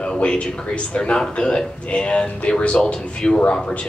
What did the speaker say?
wage increase, they're not good, and they result in fewer opportunities.